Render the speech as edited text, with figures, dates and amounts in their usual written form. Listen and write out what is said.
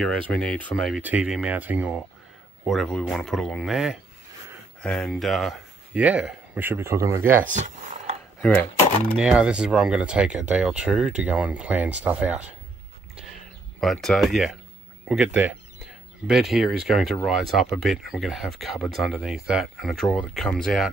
As we need for maybe TV mounting or whatever we want to put along there. And yeah, we should be cooking with gas. Anyway, now this is where I'm going to take a day or two to go and plan stuff out. But yeah, we'll get there. Bed here is going to rise up a bit, and we're going to have cupboards underneath that and a drawer that comes out.